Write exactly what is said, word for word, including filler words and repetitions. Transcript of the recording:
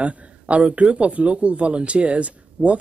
Are a group of local volunteers working.